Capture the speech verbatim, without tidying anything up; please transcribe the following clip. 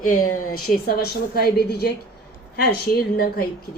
E, şey savaşını kaybedecek. Her şeyi elinden kayıp gidecek.